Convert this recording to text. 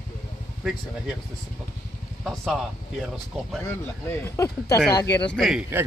Miksi ne hienosti sanoo? Tasakierros komea. Kyllä, niin. Tasakierros. Niin, eikö?